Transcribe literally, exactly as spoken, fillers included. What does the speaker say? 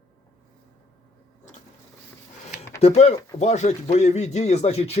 Тепер важать бойові дії, значить,